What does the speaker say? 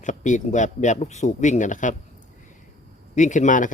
speed แบบลูกสูบวิ่งนะครับ วิ่งขึ้นมานะ